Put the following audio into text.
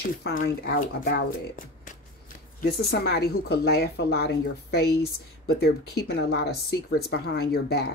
You find out about it. This is somebody who could laugh a lot in your face, but they're keeping a lot of secrets behind your back.